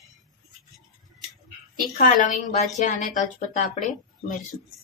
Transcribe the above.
તીખા લવિંગ, બાજિયા અને તજપત્તા આપણે ઉમેરશું.